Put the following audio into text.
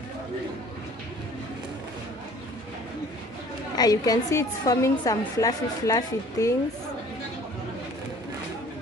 Yeah, you can see it's forming some fluffy, fluffy things.